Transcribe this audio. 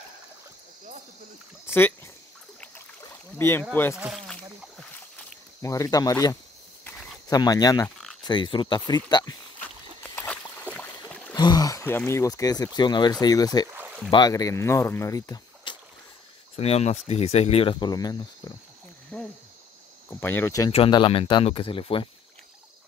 Sí. Bien puesto. Mojarrita María. Esa mañana se disfruta frita. Ay, amigos, qué decepción haberse ido ese bagre enorme ahorita. Tenía unas 16 libras por lo menos, pero compañero Chencho anda lamentando que se le fue.